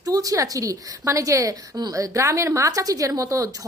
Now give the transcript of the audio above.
চুল ছিঁড়াছিড়ি, মানে যে গ্রামের মা চাচিদের মতো।